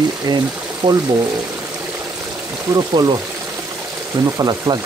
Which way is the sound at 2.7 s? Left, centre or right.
Right.